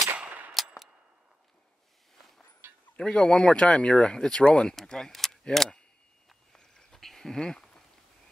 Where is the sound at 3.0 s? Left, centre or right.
Centre.